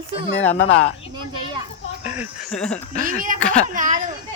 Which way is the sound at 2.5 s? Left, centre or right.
Centre.